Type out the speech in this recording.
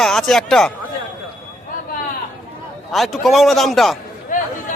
আছে একটা, আর একটু কমাও না দামটা।